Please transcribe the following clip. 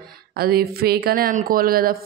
అది ఫేక్ అనే అనుకోవాలి కదా.